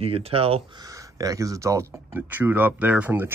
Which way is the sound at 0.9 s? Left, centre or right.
Right.